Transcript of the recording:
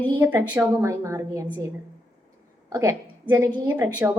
ജനകീയ പ്രക്ഷോഭമായി മാറുകയാണ് ചെയ്യുന്നത്. ഓക്കെ, ജനകീയ പ്രക്ഷോഭം.